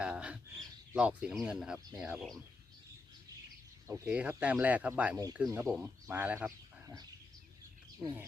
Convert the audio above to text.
ลอกสีน้ำเงินนะครับเนี่ยครับผม โอเคครับแต้มแรกครับบ่ายโมงครึ่งครับผมมาแล้วครับ นี่